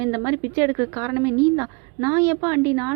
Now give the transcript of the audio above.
இந்த மாதிரி பிச்சை எடுக்கிற காரணமே நீ தான். நான் எப்போ ஆண்டி நான்?